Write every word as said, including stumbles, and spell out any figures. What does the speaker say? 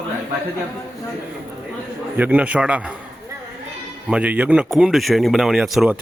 યજ્ઞશાળામાં જે યજ્ઞ કુંડ છે એની બનાવવાની આજ શરૂઆત.